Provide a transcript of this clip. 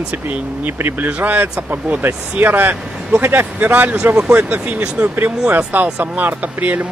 Принципе, не приближается, погода серая. Ну, хотя февраль уже выходит на финишную прямую, остался март, апрель,